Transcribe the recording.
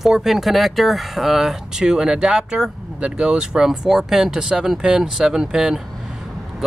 4-pin connector to an adapter that goes from 4-pin to 7-pin, 7-pin.